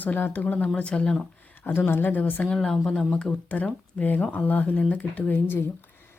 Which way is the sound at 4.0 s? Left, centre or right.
Left.